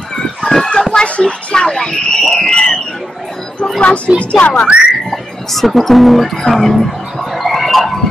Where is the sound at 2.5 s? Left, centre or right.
Centre.